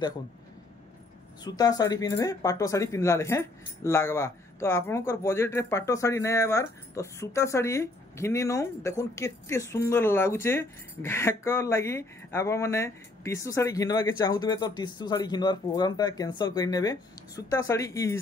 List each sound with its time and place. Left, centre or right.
1.4 s speech: centre